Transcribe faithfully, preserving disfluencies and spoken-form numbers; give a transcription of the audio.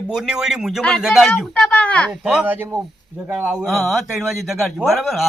બોરની ઓયડી મુંજો મને જગાડજો. ઉતા બાહા. અરે ત્રણ વાગે હું જગાડવા આવું. હા હા ત્રણ વાગે જગાડજો, બરાબર. હા.